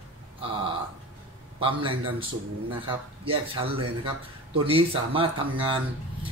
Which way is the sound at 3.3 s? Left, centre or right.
Centre.